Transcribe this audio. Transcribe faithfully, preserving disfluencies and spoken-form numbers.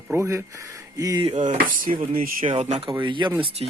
Напруги, і е, всі вони ще однакової ємності.